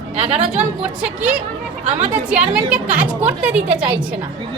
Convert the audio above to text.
11 জন করছে কি, আমাদের চেয়ারম্যানকে কাজ করতে দিতে চাইছে না।